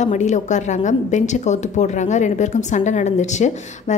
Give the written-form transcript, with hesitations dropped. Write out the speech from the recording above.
மடியில் உட்காடுறாங்க, பெஞ்சை கவுத்து போடுறாங்க. ரெண்டு பேருக்கும் சண்டை நடந்துச்சு. வேற.